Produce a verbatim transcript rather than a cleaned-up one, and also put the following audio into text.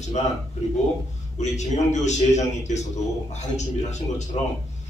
지만 그리고 우리 김영규 지회장님께서도 많은 준비를 하신 것처럼.